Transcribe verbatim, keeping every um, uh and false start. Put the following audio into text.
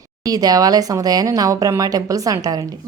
ఈ దేవాలయ సముదాయాన్ని నవబ్రహ్మ టెంపుల్స్ అంటారండి.